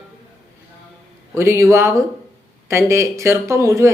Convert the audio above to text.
ഒരു യുവാവ് തന്റെ ചെറുപ്പം മുഴുവൻ.